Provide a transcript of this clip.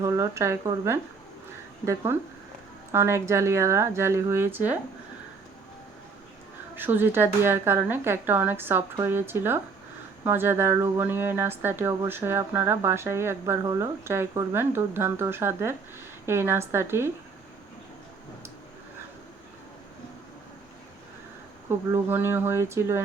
হলো ট্রাই করবেন। দেখুন অনেক জালি হয়েছে। সুজিটা দেওয়ার কারণে কেকটা অনেক সফট হয়েছিল। মজাদার লোভনীয় এই নাস্তাটি অবশ্যই আপনারা বাসায় একবার হলো ট্রাই করবেন। দুর্দান্ত স্বাদের এই নাস্তাটি খুব লোভনীয় হয়েছিল।